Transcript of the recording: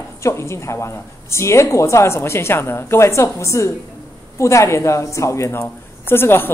就引进台湾了。结果造成什么现象呢？各位，这不是布袋莲的草原哦，这是个河。